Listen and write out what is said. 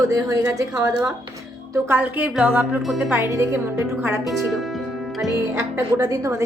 ওদের হয়ে গেছে খাওয়া দাওয়া। তো কালকে ব্লগ আপলোড করতে পারিনি দেখে মনটা একটু খারাপই ছিল, মানে একটা গোটা দিন তোমাদের।